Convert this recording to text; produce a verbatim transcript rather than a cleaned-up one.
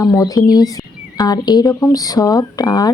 মথে নিয়েছি। আর এইরকম সফট আর।